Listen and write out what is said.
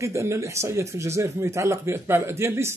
أن الإحصائيات في الجزائر فيما يتعلق بأتباع الأديان ليست.